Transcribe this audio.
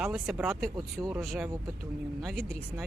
Брати оцю рожеву петунію на відріз.